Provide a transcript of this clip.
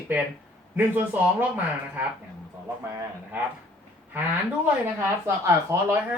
เป็น1ส่วน2ลอกมานะครับ1ส่วน2ลอกมานะครับ หารด้วยนะครับ cos